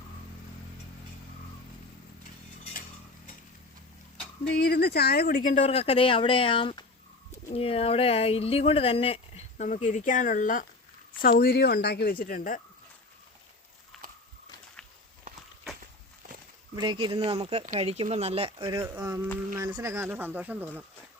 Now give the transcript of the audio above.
ഇത് ഇരുന്ന് ചായ കുടിക്കേണ്ടവർക്കൊക്കെ ദേ അവിടെ ഇല്ലി കൊണ്ട് തന്നെ നമുക്ക് ഇരിക്കാനുള്ള സൗകര്യം ഉണ്ടാക്കി വെച്ചിട്ടുണ്ട്. ഇവിടേക്ക് ഇരുന്ന് നമുക്ക് കഴിക്കുമ്പോൾ നല്ല ഒരു മനസ്സിനൊക്കെ നല്ല സന്തോഷം തോന്നും.